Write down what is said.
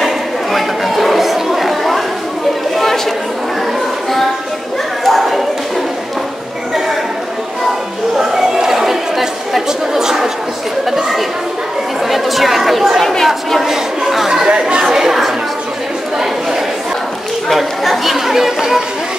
Ой, какая красивая. Так, вот тут вот подпиши. Подожди. Здесь рядом. Чья это? Так.